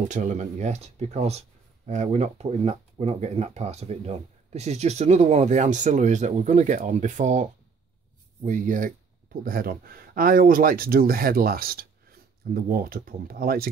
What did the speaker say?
Element yet because we're not getting that part of it done. This is just another one of the ancillaries that we're going to get on before we put the head on. I always like to do the head last and the water pump. I like to